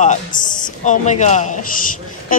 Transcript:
Oh my gosh.